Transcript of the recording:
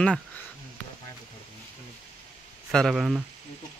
ना सारा ना।